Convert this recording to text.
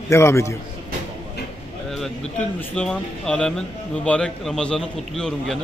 Devam ediyor. Evet, bütün Müslüman alemin mübarek Ramazan'ı kutluyorum gene.